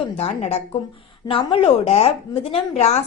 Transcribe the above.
தான் நடக்கும். நம்மளோட மிதுனம் ராசி.